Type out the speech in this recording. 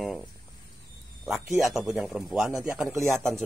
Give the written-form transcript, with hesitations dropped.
laki ataupun yang perempuan nanti akan kelihatan.